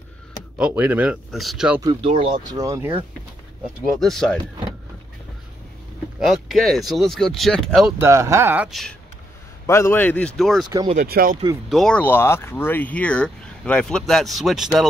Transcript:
Oh, wait a minute. This childproof door locks are on here. I have to go out this side. Okay, so let's go check out the hatch. By the way, these doors come with a childproof door lock right here. If I flip that switch, that'll